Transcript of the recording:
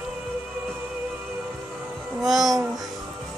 Well,